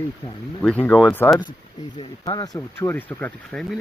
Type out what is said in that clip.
We can go inside? It's a palace of two aristocratic families.